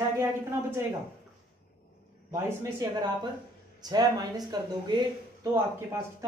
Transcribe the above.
गया कितना बचेगा, 22 में से अगर आप 6 माइनस कर दोगे तो आपके पास कितना।